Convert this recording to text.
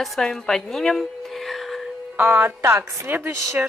С вами поднимем. Так, следующее,